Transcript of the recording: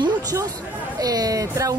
Muchos traumas.